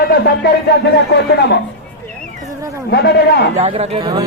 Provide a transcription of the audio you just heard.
సత్కరించాల్సిందిగా కోరుతున్నాము. మొదటగా.